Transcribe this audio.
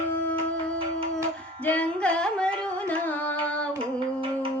ಜಂಗಮರು ನಾವು.